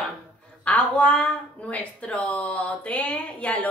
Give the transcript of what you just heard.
Agua, nuestro té, ya lo